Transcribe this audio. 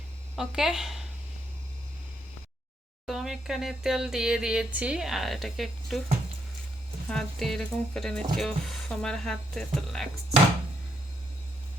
ওকে, তো আমি এখানে তেল দিয়ে দিয়েছি, আর এটাকে একটু হাত দিয়ে এরকম করে নিচ্ছি। ওফ, আমার হাতে তো লাগছে।